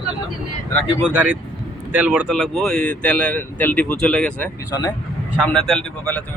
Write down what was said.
রাকিবুর গাড়ি তেল ভরতে লাগবো, এই তেল ডিপো চলে গেছে পিছনে, সামনে তেল ডিপো পেলে তুমি।